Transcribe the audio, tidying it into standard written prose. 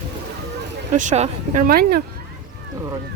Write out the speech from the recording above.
Ну що, нормально? Вроде.